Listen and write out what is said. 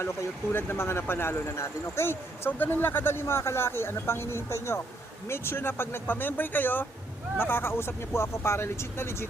Kayo tulad ng mga napanalo na natin. Okay? So, ganun lang kadali, mga kalaki. Ano pang hinihintay nyo? Make sure na pag nagpa-member kayo, makakausap nyo po ako para legit na legit.